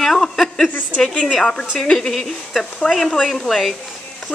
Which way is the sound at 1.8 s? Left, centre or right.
Centre.